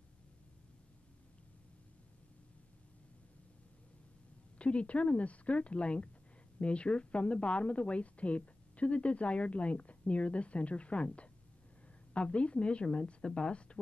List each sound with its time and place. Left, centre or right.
4.6 s a woman's voice: left